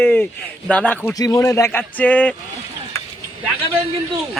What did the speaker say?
দাদা খুশি মনে দেখাচ্ছে। দেখাবেন কিন্তু।